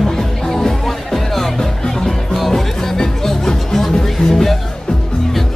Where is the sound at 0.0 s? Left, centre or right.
Centre.